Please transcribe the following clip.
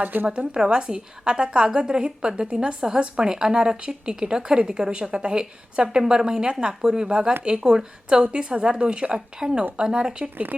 माध्यमातून प्रवासी आता कागदरहित पद्धतीनं सहजपणे अनारक्षित तिकीटं खरेदी करू शकत आहे. सप्टेंबर महिन्यात नागपूर विभागात एकूण 34,298 अनारक्षित तिकीट.